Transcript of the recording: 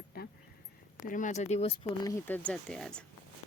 तरी माझा दिवस पूर्ण हितच जाते आज.